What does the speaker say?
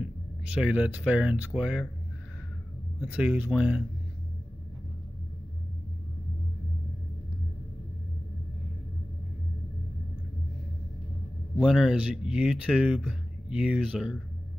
Show you that's fair and square. Let's see who's win. Winner is YouTube user.